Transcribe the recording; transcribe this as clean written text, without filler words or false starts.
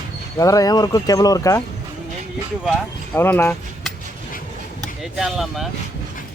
వెదరా ఏం work? Cable వర్కా? యూట్యూబా? అవునన్నా. ఏ channel అన్నా?